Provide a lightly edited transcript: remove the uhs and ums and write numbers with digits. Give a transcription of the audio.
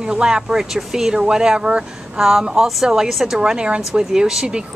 Your lap or at your feet or whatever. Also, like I said, to run errands with you. She'd be